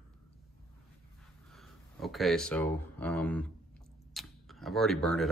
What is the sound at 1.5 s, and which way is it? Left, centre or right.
Speech, centre.